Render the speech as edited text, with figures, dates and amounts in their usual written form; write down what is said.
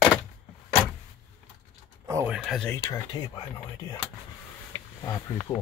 Oh, it has 8-track tape. I had no idea. Wow, pretty cool.